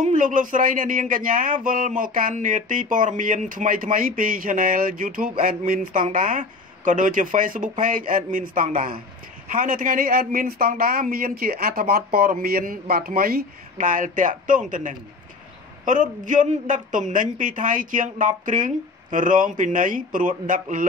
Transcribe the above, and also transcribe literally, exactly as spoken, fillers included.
លោកលោកស្រីអ្នកនាងកញ្ញាវិលមកកាន់នាទីព័ត៌មានថ្មីថ្មីពី Channel YouTube Admin Standard ក៏ដូចជា Facebook Page Admin Standard។ ហើយនៅថ្ងៃនេះ Admin Standard មានជាអត្ថបទព័ត៌មានបាទថ្មីដែលតាក់ទងទៅនឹងរថយន្តដឹកទំនិញពីថៃជាងដប់គ្រឿងរងពិន័យព្រោះដឹក។